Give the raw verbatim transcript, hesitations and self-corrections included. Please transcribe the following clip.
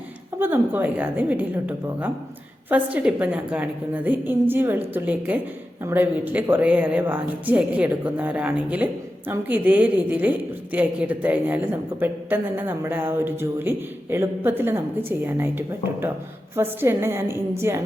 അപ്പോൾ നമുക്ക് വൈകാതെ വീഡിയോയിലോട്ട് പോകാം. ഫസ്റ്റ് ടിപ്പ് ഞാൻ കാണിക്കുന്നത്, ഇഞ്ചി വെളുത്തുള്ളിയൊക്കെ നമ്മുടെ വീട്ടിൽ കുറേയേറെ വാങ്ങിച്ചാക്കി എടുക്കുന്നവരാണെങ്കിൽ നമുക്ക് ഇതേ രീതിയിൽ വൃത്തിയാക്കി എടുത്തു കഴിഞ്ഞാൽ നമുക്ക് പെട്ടെന്ന് തന്നെ നമ്മുടെ ആ ഒരു ജോലി എളുപ്പത്തിൽ നമുക്ക് ചെയ്യാനായിട്ട് പറ്റും കേട്ടോ. ഫസ്റ്റ് തന്നെ ഞാൻ ഇഞ്ചിയാണ്.